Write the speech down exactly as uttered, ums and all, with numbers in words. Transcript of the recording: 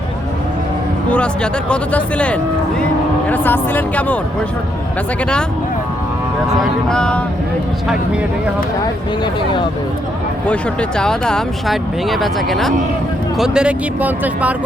কুরাস জাতের। কত চাচ্ছিলেন? এটা চাচ্ছিলেন কেমন? বেচা কেনা? ষাট ভেঙে টেঙে হবে। ষাট ভেঙে টেঙে হবে। পঁয়ষট্টি চাওয়া দাম, ষাট ভেঙে বেচা কেনা। খদ্দেরে কি পঞ্চাশ পার?